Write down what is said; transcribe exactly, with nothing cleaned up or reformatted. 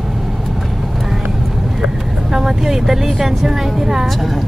ไป เรามาเที่ยวอิตาลีกันใช่ไหมที่รัก ใช่